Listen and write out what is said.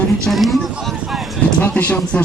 Richard w 2000.